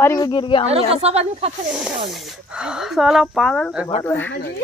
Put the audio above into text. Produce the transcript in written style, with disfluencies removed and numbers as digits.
में गिर गया हम यार। सब आदमी खाते। साला पागल।